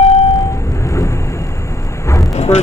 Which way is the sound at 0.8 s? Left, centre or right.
Left.